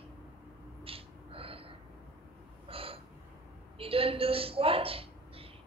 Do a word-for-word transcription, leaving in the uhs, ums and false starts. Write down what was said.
You don't do squat.